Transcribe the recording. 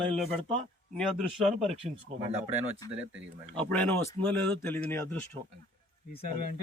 లైన్లో పెడతాం, నీ అదృష్టాన్ని పరీక్షించుకోమన్నారు. మళ్ళీ అప్పుడైనా వచ్చిందో లేదో తెలియదు మళ్ళీ. అప్పుడైనా వస్తుందో లేదో తెలియదు, నీ అదృష్టం. రీసర్వే అంటే.